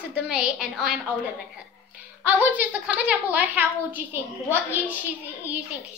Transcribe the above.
Than me, and I'm older than her. I want you to comment down below how old you think, what year you think.